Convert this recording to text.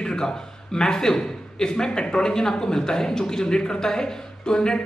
Litre का massive इसमें petrol engine आपको मिलता है, जो कि जनरेट करता है 200।